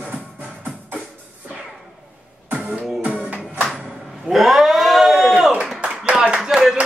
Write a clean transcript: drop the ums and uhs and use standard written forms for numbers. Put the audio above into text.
오! 야, 진짜.